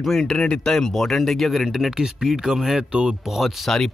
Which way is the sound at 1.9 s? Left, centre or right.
Centre.